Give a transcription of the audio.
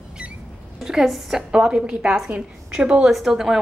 Because a lot of people keep asking, Tribble is still the only